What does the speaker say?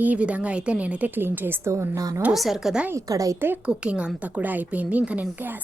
ఈ విధంగా అయితే నేనైతే క్లీన్ చేస్తూ ఉన్నాను. చూసారు కదా, ఇక్కడైతే కుకింగ్ అంతా కూడా అయిపోయింది. ఇంకా నేను గ్యాస్